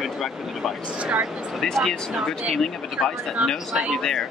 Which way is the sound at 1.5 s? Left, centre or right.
Centre.